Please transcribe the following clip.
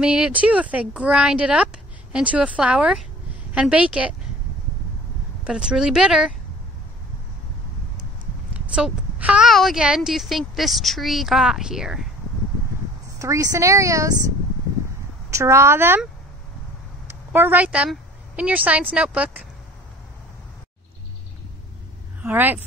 Eat it too if they grind it up into a flour and bake it. But it's really bitter. So how, again, do you think this tree got here? Three scenarios. Draw them or write them in your science notebook. All right.